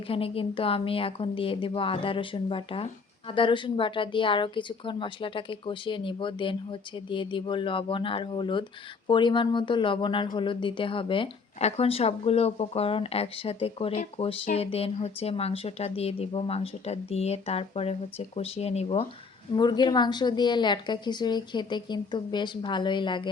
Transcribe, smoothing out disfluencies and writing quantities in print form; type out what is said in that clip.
এখানে কিন্তু আমি এখন দিয়ে দিব আদা রসুন বাটা। আদা রসুন বাটা দিয়ে আরও কিছুক্ষণ মশলাটাকে কষিয়ে নিব। দেন হচ্ছে দিয়ে দিব লবণ আর হলুদ। পরিমাণ মতো লবণ আর হলুদ দিতে হবে। এখন সবগুলো উপকরণ একসাথে করে কষিয়ে দেন হচ্ছে মাংসটা দিয়ে দিব। মাংসটা দিয়ে তারপরে হচ্ছে কষিয়ে নিব। মুরগির মাংস দিয়ে লেটকা খিচুড়ি খেতে কিন্তু বেশ ভালোই লাগে।